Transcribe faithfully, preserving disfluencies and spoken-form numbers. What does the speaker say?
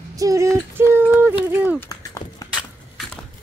Do do do do do.